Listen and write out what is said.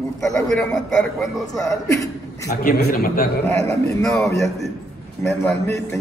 Puta, la voy a ir a matar cuando salga. ¿A quién vas a ir a matar? A mi novia, si me lo admiten.